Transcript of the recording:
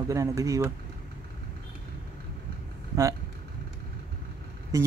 Cái này là cái gì luôn. Đấy. Thì